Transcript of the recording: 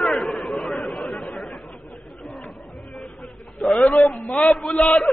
ठहरो, माँ बुला।